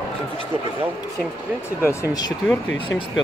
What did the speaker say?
74-й взял? 73-й, да, 74-й и 75-й.